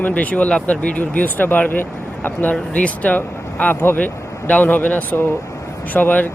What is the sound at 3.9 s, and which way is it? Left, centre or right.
Speech, left.